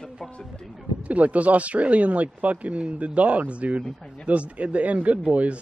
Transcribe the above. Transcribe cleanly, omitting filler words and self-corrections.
The fuck's a dingo? Dude, like those Australian, like fucking the dogs, dude. Those the and good boys.